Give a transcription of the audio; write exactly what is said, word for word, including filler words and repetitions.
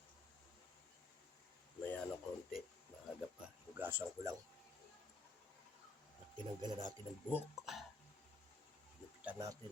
Maya ng konti, maaga pa. Hugasan ko lang. At tinanggalan natin ang buhok. Ginupitan natin.